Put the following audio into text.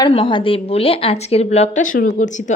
আর মহাদেব বলে আজকের ব্লগটা শুরু করছি। তো।